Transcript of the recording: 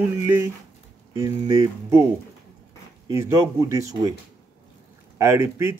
Only in a bowl. It's not good this way. I repeat.